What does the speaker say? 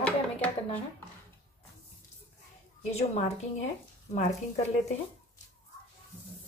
यहाँ पे हमें क्या करना है, ये जो मार्किंग है मार्किंग कर लेते हैं।